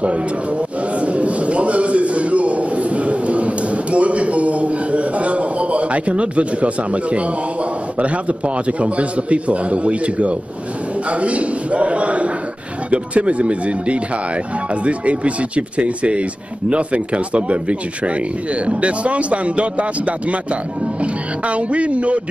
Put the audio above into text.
Vote. I cannot vote because I'm a king, but I have the power to convince the people on the way to go. The optimism is indeed high, as this APC chieftain says nothing can stop their victory train. The sons and daughters that matter. And we know the